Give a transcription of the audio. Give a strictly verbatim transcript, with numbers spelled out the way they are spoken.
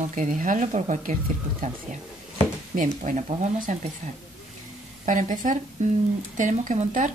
Que dejarlo por cualquier circunstancia. Bien, bueno, pues vamos a empezar. Para empezar, mmm, tenemos que montar.